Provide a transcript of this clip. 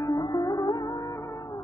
(no speech)